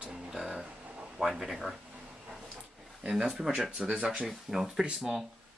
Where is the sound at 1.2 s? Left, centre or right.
Centre.